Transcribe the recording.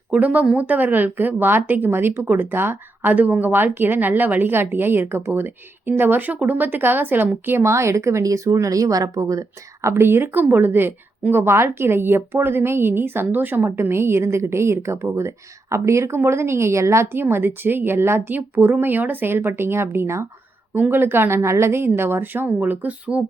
குடும்ப மூத்தவர்களுக்கு வார்த்தைக்கு மதிப்பு கொடுத்தா அது உங்கள் வாழ்க்கையில் நல்ல வழிகாட்டியாக இருக்க போகுது. இந்த வருஷம் குடும்பத்துக்காக சில முக்கியமாக எடுக்க வேண்டிய சூழ்நிலையும் வரப்போகுது. அப்படி இருக்கும் பொழுது உங்கள் வாழ்க்கையில் எப்பொழுதுமே இனி சந்தோஷம் மட்டுமே இருந்துக்கிட்டே இருக்க போகுது. அப்படி இருக்கும் பொழுது நீங்கள் எல்லாத்தையும் மதித்து எல்லாத்தையும் பொறுமையோடு செயல்பட்டீங்க அப்படின்னா உங்களுக்கான நல்லது இந்த வருஷம் உங்களுக்கு.